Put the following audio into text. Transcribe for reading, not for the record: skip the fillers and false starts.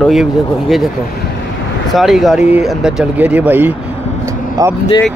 ये भी देखो, ये देखो सारी गाड़ी अंदर चल गई है जी भाई। अब देख।